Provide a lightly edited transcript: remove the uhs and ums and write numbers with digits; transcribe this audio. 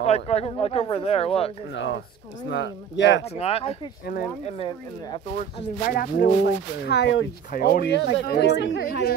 Like over there, look. No, it's not. Yeah, it's not. And then afterwards, And then right after there was like coyotes. Coyotes. Like 40.